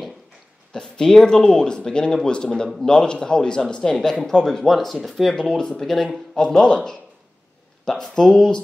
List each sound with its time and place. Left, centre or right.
0.7 s a man's voice: centre
4.6 s a man's voice: centre